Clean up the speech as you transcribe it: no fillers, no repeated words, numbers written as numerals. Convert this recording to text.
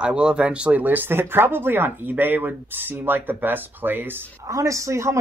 I will eventually list it. Probably on eBay would seem like the best place. Honestly, how much